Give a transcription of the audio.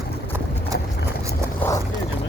Jedziemy.